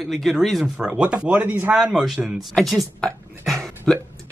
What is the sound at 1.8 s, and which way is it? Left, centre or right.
A man's voice, centre.